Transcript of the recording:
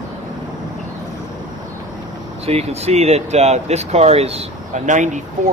So you can see that this car is a 94.